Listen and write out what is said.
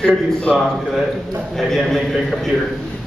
Tribute song to the IBM mainframe computer.